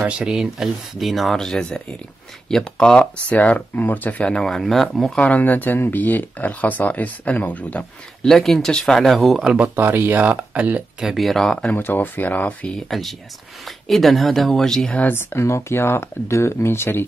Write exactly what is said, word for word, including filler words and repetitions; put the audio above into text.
وعشرين ألف دينار جزائري. يبقى سعر مرتفع نوعا ما مقارنة بالخصائص الموجودة، لكن تشفع له البطارية الكبيرة المتوفرة في الجهاز. إذا هذا هو جهاز نوكيا اثنين من شركة.